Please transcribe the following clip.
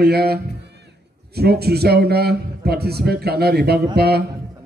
Ia chrok susaona participate ka·na re·bagipa.